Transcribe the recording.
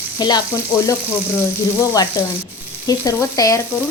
ह्याला आपण ओलं खोबरं, हिरवं वाटण हे सर्व तयार करून.